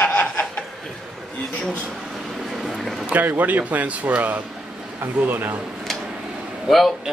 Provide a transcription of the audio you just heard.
Gary, what are your plans for Angulo now? Well,